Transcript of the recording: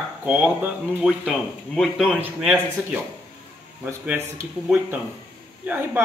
Corda no moitão. O moitão a gente conhece isso aqui, ó. Nós conhecemos isso aqui por moitão. E a